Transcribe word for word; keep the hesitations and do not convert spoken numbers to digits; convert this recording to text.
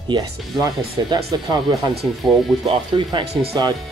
Yes, like I said, that's the card we're hunting for. We've got our three packs inside.